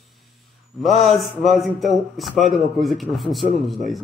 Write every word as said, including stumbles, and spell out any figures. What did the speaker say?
Mas, mas então, espada é uma coisa que não funciona no judaísmo.